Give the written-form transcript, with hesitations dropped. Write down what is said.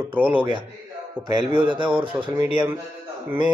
Troll हो गया वो फैल भी हो जाता है और सोशल मीडिया में।